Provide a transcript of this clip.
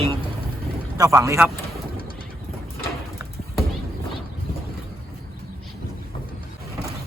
เจ้าฝั่งนี้ครับ